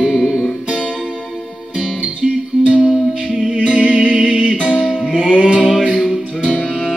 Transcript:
Текучий мой утра.